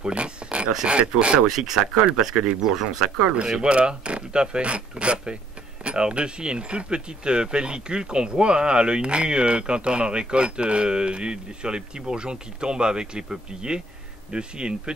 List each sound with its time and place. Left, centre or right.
0.0 s a sound: right
0.8 s speech: right
1.5 s speech: centre
3.4 s speech: right